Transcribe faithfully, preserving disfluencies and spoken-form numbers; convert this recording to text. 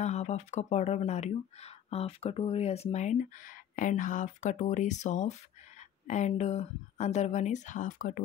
Half half का powder बना रही हूँ। हाफ कटोरी अजवाइन एंड हाफ कटोरी सौंफ and another one is half कटोरी।